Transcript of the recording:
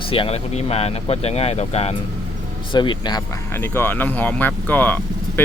เสียงอะไรพวกนี้มานะครับก็จะง่ายต่อการ service นะครับอันนี้ก็น้ำหอมครับก็เป็น